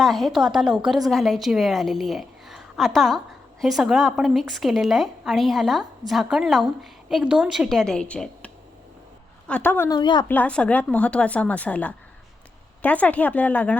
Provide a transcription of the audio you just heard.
आहे तो आता लवकरच घालायची वेळ आलेली आहे. आता हे सगळं आपण मिक्स केलेलं आहे आणि ह्याला झाकण लावून एक 2 शिट्या द्यायच्या आहेत. आता बनवूया आपला सगळ्यात महत्त्वाचा मसाला. त्यासाठी आपल्याला लागणार